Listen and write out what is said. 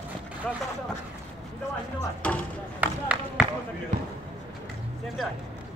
Там, там, там. Не давай, не давай. 7-5.